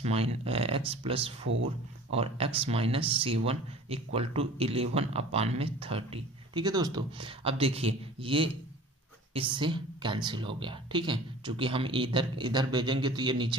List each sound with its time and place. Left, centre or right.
0.0 s speech: centre